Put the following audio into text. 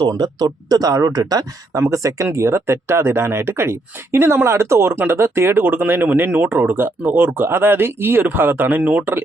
കൊണ്ട് തൊട്ട് താഴോട്ടിട്ടാൽ നമുക്ക് സെക്കൻഡ് ഗിയർ തെറ്റാതിടാനായിട്ട് കഴിയും. ഇനി നമ്മൾ അടുത്ത് ഓർക്കേണ്ടത് തേർഡ് കൊടുക്കുന്നതിന് മുന്നേ ന്യൂട്രൽ കൊടുക്കുക, ഓർക്കുക. അതായത് ഈ ഒരു ഭാഗത്താണ് ന്യൂട്രൽ.